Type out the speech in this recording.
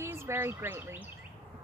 Vary greatly.